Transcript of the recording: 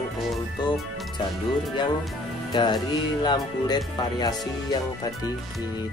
Untuk jalur yang dari lampu LED variasi yang tadi kita.